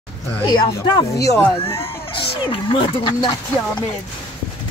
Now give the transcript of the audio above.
Ija, f'Davion! X'il-Madonna jagħmel?